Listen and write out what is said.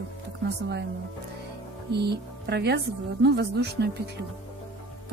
так называемую, и провязываю одну воздушную петлю.